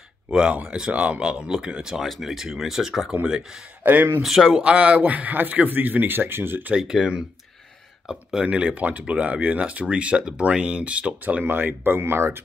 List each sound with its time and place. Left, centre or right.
0.3 s speech: centre
3.1 s speech: right
3.8 s a man's voice: right
4.2 s speech: centre
4.5 s a man's voice: right
6.7 s speech: centre
11.4 s speech: right